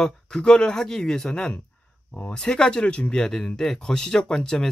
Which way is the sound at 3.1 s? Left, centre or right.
Centre.